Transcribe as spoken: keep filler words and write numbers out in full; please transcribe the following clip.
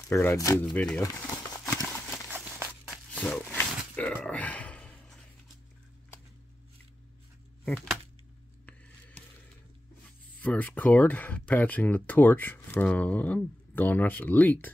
Figured I'd do the video. So, uh, first card, Passing the Torch from Donruss Elite.